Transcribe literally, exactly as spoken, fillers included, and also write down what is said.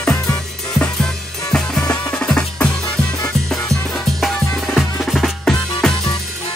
(no speech)